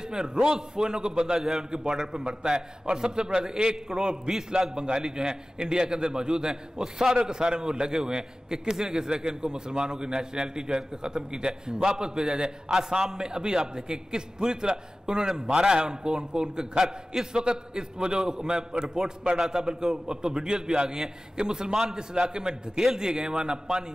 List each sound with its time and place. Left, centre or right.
0.1 s a man's voice: right
19.6 s a man's voice: right